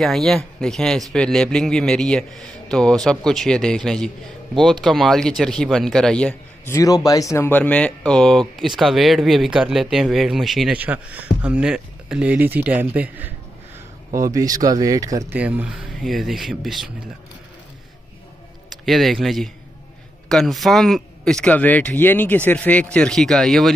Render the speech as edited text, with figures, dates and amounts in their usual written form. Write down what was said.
आई हैं, देखें इस पर लेबलिंग भी मेरी है, तो सब कुछ ये देख लें जी। बहुत कमाल की चरखी बनकर आई है। 022 नंबर में। और इसका वेट भी अभी कर लेते हैं। वेट मशीन अच्छा हमने ले ली थी टाइम पे, और भी इसका वेट करते हैं। ये देखें बिस्मिल्लाह, ये देख लें जी, कंफर्म इसका वेट, ये नहीं कि सिर्फ एक चरखी का, ये वाली।